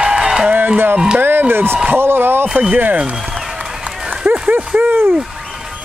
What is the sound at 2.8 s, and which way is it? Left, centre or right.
Speech, right.